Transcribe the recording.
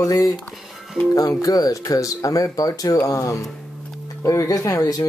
Really good, because I'm about to, wait, you guys can't really see me.